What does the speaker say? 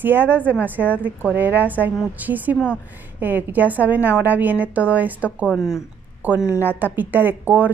Demasiadas, demasiadas licoreras, hay muchísimo. Ya saben, ahora viene todo esto con la tapita de corcho.